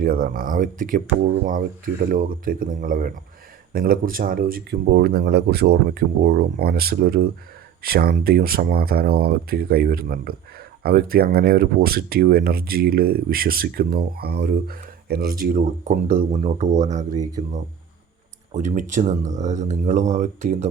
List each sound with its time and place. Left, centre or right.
0.0 s speech: right
15.5 s speech: right
18.5 s speech: right